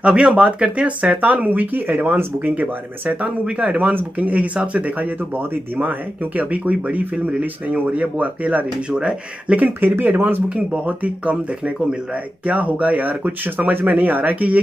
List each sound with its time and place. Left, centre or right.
0.0 s speech: right
8.9 s speech: right
9.6 s speech: right
10.9 s speech: right